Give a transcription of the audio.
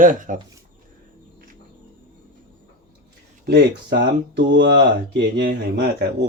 อครับ เลขสามตัวเจ๊ใหญ่ให้มากกะโอ้